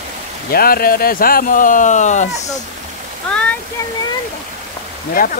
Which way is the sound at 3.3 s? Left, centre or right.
Centre.